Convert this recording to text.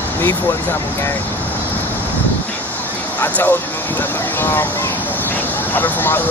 Me, for example, gang. I told you, remember you, I've been from my hood.